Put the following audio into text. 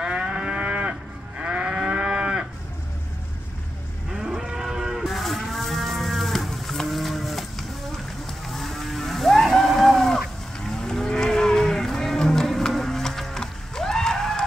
(no speech)